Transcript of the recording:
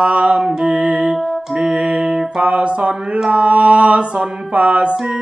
มี มีฟาซอนลาซอนฟาซี